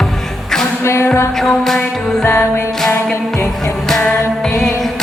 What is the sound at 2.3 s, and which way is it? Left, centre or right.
Music, left.